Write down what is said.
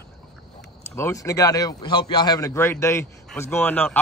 But we finna get out here. We hope y'all having a great day. What's going on?